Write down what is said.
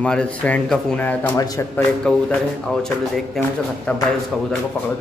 हमारे फ्रेंड का फ़ोन आया था, हमारी छत पर एक कबूतर है, आओ चलो देखते हैं उसे। खत्ताब भाई उस कबूतर को पकड़।